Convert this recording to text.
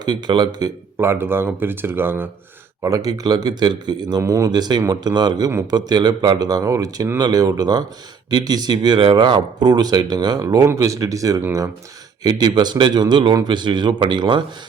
கிழக்கு பிளாட்டு தாங்க பிரிச்சிருக்காங்க. வடக்கு, கிழக்கு, தெற்கு இந்த மூணு திசை மட்டும்தான் இருக்குது. 37 பிளாட்டு தாங்க. ஒரு சின்ன லேஅவுட்டு தான். டிடிசிபி ரேரா அப்ரூவ்டு சைட்டுங்க. லோன் ஃபெசிலிட்டிஸ் இருக்குங்க. 80% வந்து லோன் ஃபெசிலிட்டிஸும் பண்ணிக்கலாம்.